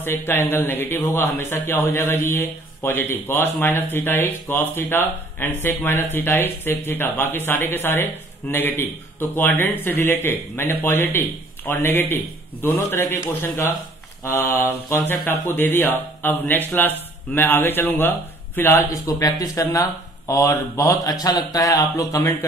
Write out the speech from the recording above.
सेक का angle negative होगा हमेशा, क्या हो जाएगा जी ये positive. Cos minus theta is cos theta and sec minus theta is sec theta, बाकी सारे के सारे नेगेटिव। तो क्वाड्रेंट से रिलेटेड मैंने पॉजिटिव और नेगेटिव दोनों तरह के क्वेश्चन का कॉन्सेप्ट आपको दे दिया। अब नेक्स्ट क्लास मैं आगे चलूंगा, फिलहाल इसको प्रैक्टिस करना और बहुत अच्छा लगता है आप लोग कमेंट।